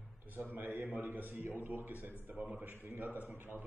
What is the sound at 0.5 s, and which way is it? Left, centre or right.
Speech, right.